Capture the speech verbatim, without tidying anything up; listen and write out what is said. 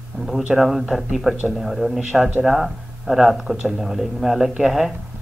भूचरा मतलब धरती पर चलने वाले और निशाचरा रात को चलने वाले। इनमें अलग क्या है?